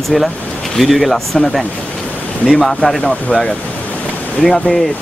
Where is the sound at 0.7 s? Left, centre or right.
Centre.